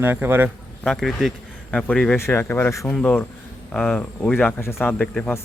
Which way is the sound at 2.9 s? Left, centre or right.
Centre.